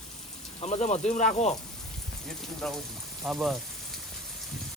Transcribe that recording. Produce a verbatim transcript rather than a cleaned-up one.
અમે તો બધું એમ રાખો. હા, બસ.